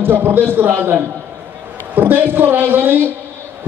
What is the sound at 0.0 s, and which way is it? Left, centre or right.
A man's voice, right.